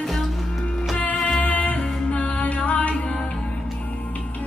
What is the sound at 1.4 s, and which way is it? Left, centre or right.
Music, left.